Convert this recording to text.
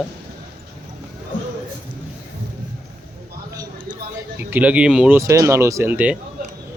ఈ కిలోకి 3 వస్తాయి, 4 వస్తాయి అంతే.